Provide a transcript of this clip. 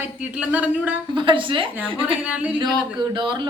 പറ്റിയിട്ടില്ലെന്ന് അറിഞ്ഞൂടാ. പക്ഷേ ഞാൻ പുറകിലാണ്. ഡോർ.